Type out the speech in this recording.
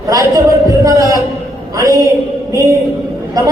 राज्यभर फिरणार आहात आणि मी.